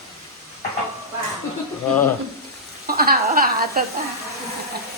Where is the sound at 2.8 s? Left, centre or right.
Right.